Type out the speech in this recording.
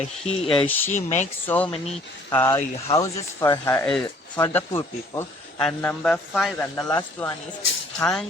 She makes so many houses for the poor people. And number five and the last one is Han.